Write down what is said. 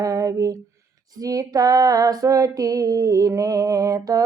Sita સતીને.